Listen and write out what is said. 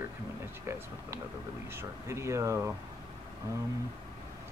Coming at you guys with another really short video.